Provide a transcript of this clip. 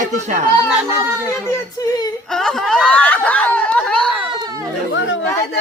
তিশা। দিয়েছি।